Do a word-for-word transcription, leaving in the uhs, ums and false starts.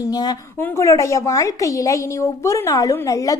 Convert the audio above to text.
உங்களுடைய வாழ்க்கையில இனி ஒவ்வொரு நாளும் நல்ல.